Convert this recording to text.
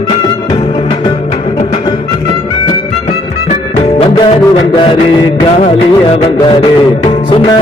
வந்தாரு வந்தாரு காலியா வந்தாரு. சொன்ன.